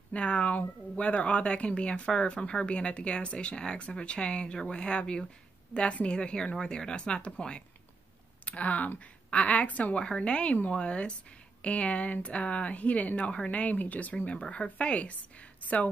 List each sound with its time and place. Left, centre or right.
0.1 s speech: left